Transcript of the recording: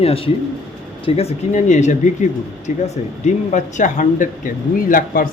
আসি, ঠিক আছে, কিনে নিয়ে এসে বিক্রি করি, ঠিক আছে। ডিম বাচ্চা 100K 2 lakh%।